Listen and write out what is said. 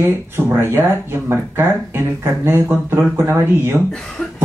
Subrayar y enmarcar en el carnet de control con amarillo.